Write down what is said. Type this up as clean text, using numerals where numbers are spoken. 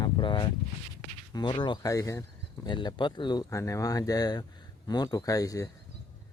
આપણો મોરલો ખાય છે એટલે પતલું, અને વાં જાય મોટું ખાય છે.